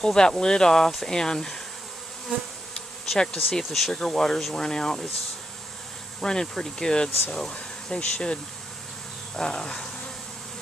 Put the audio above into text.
Pull that lid off and check to see if the sugar water's run out. It's running pretty good, so they should.